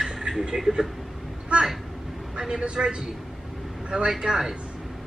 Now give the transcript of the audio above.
Can you take your Hi, my name is Reggie. I like guys.